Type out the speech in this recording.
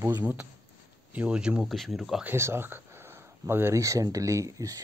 بوٗزمُت، یہِ اوس جموں کشمیٖرُک اکھ حصہٕ اکھ، مگر ریٖسٮ۪نٛٹلی یُس۔